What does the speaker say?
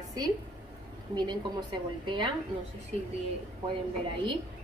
Fácil. Miren cómo se voltean, no sé si pueden ver ahí.